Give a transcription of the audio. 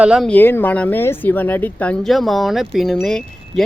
ஏன் மனமே சிவனடி தஞ்சமான பினுமே.